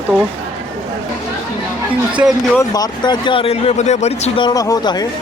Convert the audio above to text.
तो दिवसेंदिवस भारताच्या रेल्वेमध्ये बरीच सुधारणा होत आहे.